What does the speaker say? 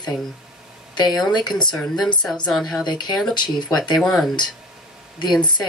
They only concern themselves on how they can achieve what they want. The insane.